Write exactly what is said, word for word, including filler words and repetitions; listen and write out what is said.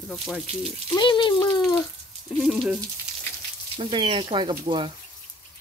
ก็ควายขี้ ไม่มีมือ ไม่มีมือ มันเป็นยังไงควายกับวัว